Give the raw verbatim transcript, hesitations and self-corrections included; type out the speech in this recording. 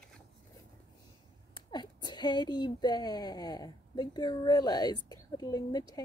A teddy bear! The gorilla is cuddling the teddy.